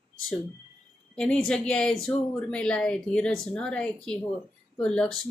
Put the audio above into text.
છું. એની જગ્યાએ જો ઉર્મિલાએ ધીરજ ન રાખી હોત તો લક્ષ્મણ.